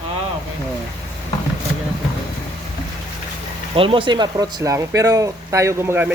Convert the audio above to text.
Ah, okay. Oo. Lagyan ng filtration. Almost same approach lang, pero tayo gumagamit.